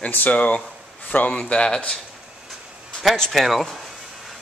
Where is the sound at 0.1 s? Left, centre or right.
Left.